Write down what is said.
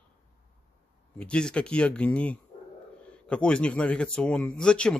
Где здесь какие огни? Какой из них навигационный? Зачем?